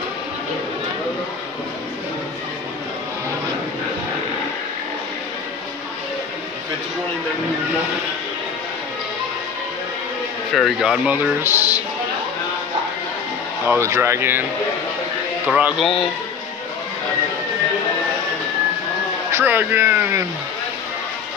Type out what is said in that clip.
Fairy Godmothers. Oh, the dragon. Dragon. Dragon.